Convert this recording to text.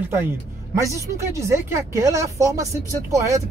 ele está indo. Mas isso não quer dizer que aquela é a forma 100% correta.